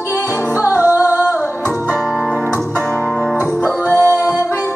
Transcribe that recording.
Looking for.